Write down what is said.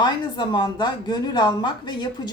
Aynı zamanda gönül almak ve yapıcı.